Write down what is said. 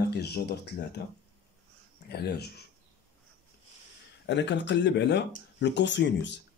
ناقص جذر 3 على 2. أنا كنقلب على ال cosinus.